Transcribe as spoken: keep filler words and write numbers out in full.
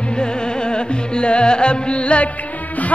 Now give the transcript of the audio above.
لا لا قبلك.